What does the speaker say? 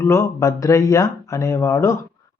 ఊర్లో భద్రయ్య అనేవాడు.